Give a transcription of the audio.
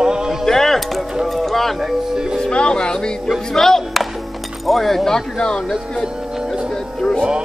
Right there. Come on. Give a smell. Come on, let me Give a smell. Oh yeah, knock her down. That's good. That's good.